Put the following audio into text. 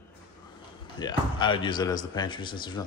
Yeah, I would use it as the pantry since there's nothing.